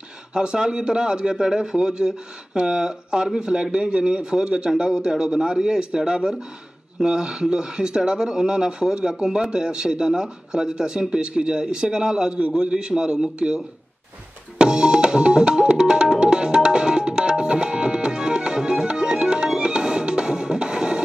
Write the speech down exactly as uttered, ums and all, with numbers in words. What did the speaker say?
हर साल की तरह आज के तड़े फौज army flag day यानी फौज का झंडा वो त्याड़ो बना रही है। इस त्याड़ा पर इस त्याड़ा पर उन्होंने फौज का कुंभा ते शहीदाना खराज तहसीन पेश की जाए। इसी के नाल आज को गोजरी शुमारो मुक्यो।